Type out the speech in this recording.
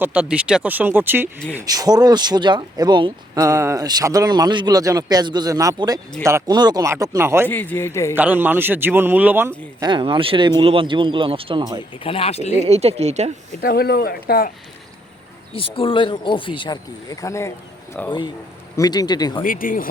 কর্তার দৃষ্টি আকর্ষণ করছি, সরল সোজা এবং সাধারণ মানুষগুলো যেন প্যাচ গজে না পড়ে, তারা কোনো রকম আটক না হয়, কারণ মানুষের জীবন মূল্যবান। হ্যাঁ, মানুষের এই মূল্যবান জীবনগুলো নষ্ট না হয়। এখানে আসলে এইটা কি? এটা হলো একটা স্কুলের অফিস আর কি। এখানে ওই মিটিং টিটিং হয়। মিটিং।